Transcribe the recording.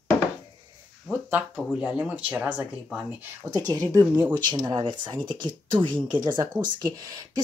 Вот так погуляли мы вчера за грибами. Вот эти грибы мне очень нравятся. Они такие тугенькие для закуски.